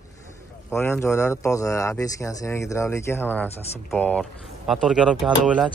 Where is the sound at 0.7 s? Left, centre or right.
Centre.